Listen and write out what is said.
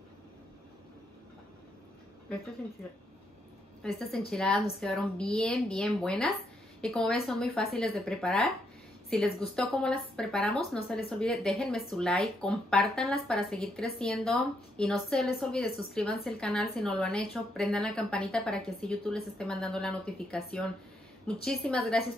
Estas enchiladas nos quedaron bien, bien buenas. Y como ven, son muy fáciles de preparar. Si les gustó cómo las preparamos, no se les olvide, déjenme su like, compártanlas para seguir creciendo. Y no se les olvide, suscríbanse al canal si no lo han hecho, prendan la campanita para que así YouTube les esté mandando la notificación. Muchísimas gracias.